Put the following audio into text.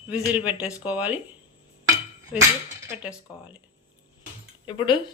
Whistle పెట్టేసుకోవాలి. Whistle పెట్టేసుకోవాలి. ఇప్పుడు.